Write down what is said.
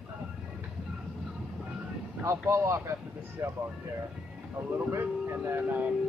I'll fall off after this sailboat here a little bit, and then.